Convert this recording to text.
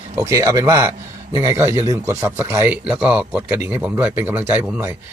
โอเค เอาเป็นว่ายังไงก็อย่าลืมกด Subscribe แล้วก็กดกระดิ่งให้ผมด้วยเป็นกำลังใจให้ผมหน่อย